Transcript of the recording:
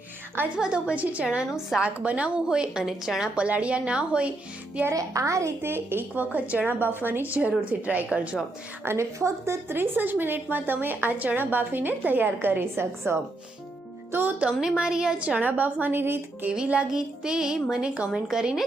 અથવા તો પછી ચણાનું શાક બનાવવું હોય અને ચણા પલાળ્યા ના હોય ત્યારે આ રીતે એક વખત ચણા બાફવાની જરૂરથી ટ્રાય કરજો અને ફક્ત 30 જ મિનિટમાં તમે આ ચણા બાફીને તૈયાર કરી શકશો. તો તમને મારી આ ચણા બાફવાની રીત કેવી લાગી તે મને કમેન્ટ કરીને.